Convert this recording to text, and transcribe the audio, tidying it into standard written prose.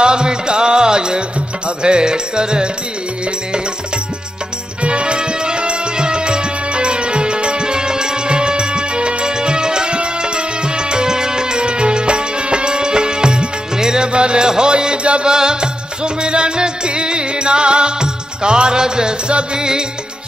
मिटाय अभय कर दीने। निर्बल होई जब सुमिरन कीना, कारज सभी।